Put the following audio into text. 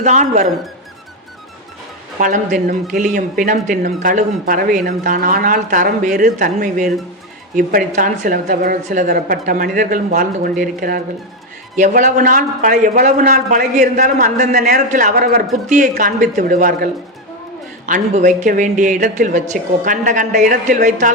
தான் வரும். பழம் தின்னும் கிளியும் பிணம் தின்னும் கழுகும் பறவை இனம் தான். ஆனால் தரம் வேறு, தன்மை வேறு. இப்படித்தான் சில தரப்பட்ட மனிதர்களும் வாழ்ந்து கொண்டிருக்கிறார்கள். எவ்வளவு நாள் பழகி இருந்தாலும் அந்தந்த நேரத்தில் அவரவர் புத்தியை காண்பித்து விடுவார்கள். அன்பு வைக்க வேண்டிய இடத்தில் வச்சுக்கோ, கண்ட கண்ட இடத்தில் வைத்தால்.